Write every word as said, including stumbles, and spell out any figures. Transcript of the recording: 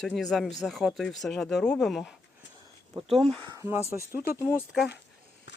Сьогодні замість за хатою все вже доробимо. Потім у нас ось тут от мостка.